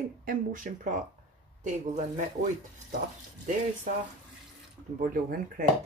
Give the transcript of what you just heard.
E mbushim pra tegullën me ujë të ftohtë derisa të mbulohen krejt.